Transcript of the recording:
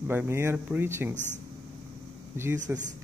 By mere preachings, Jesus